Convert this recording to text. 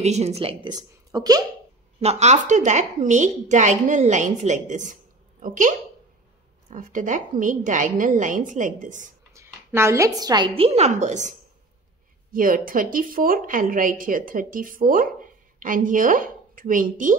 Divisions like this. Okay. Now after that, make diagonal lines like this. Okay. After that, make diagonal lines like this. Now let's write the numbers. Here 34, I'll write here 34 and here 20.